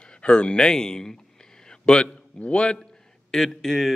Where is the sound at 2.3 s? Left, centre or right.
Left.